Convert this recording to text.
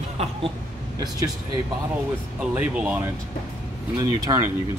bottle. It's just a bottle with a label on it. And then you turn it and you can